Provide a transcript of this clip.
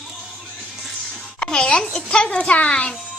Okay, then it's Coco time.